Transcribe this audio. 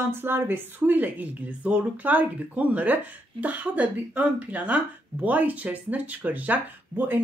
Ve suyla ilgili zorluklar gibi konuları daha da bir ön plana bu ay içerisinde çıkaracak. Bu